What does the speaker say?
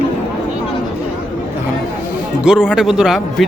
গরুর হাটে বন্ধুরা।